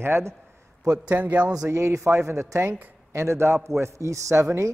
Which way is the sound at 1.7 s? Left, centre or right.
Right.